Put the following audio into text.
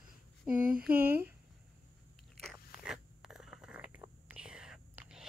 Mm-hmm.